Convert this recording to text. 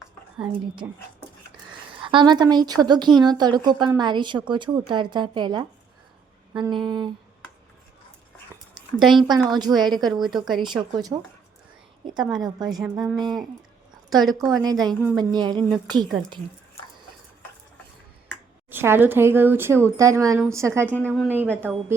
આવી રીતે આમાં તમે ઈચ્છો તો ઘીનો તડકો પણ મારી શકો છો ઉતારતા પહેલાં, અને દહીં પણ હજુ એડ કરવું હોય તો કરી શકો છો, એ તમારા ઉપર છે. પણ મેં તડકો અને દહીં હું બંને એડ નથી કરતી. ચાલુ થઈ ગયું છે ઉતારવાનું. સખાજીને હું નહીં બતાવું.